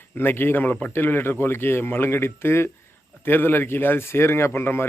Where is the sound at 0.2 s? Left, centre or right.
Left.